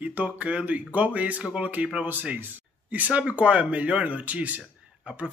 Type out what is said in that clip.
E tocando igual esse que eu coloquei para vocês. E sabe qual é a melhor notícia? A